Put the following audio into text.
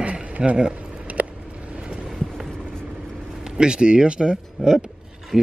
Ja. Dit is de eerste. Hup. Hier.